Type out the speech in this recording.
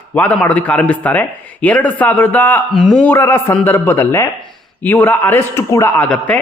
ವಾದ ಮಾಡೋದಕ್ಕೆ ಆರಂಭಿಸ್ತಾರೆ. 2003ರ ಸಂದರ್ಭದಲ್ಲೇ ಇವರ ಅರೆಸ್ಟ್ ಕೂಡ ಆಗತ್ತೆ.